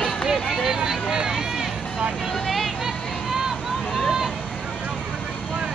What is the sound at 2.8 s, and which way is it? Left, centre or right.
Vehicle, centre.